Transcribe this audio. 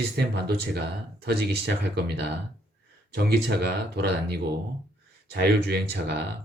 시스템 반도체가 터지기 시작할 겁니다. 전기차가 돌아다니고 자율주행차가